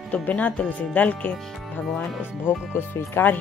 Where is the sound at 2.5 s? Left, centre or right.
Left.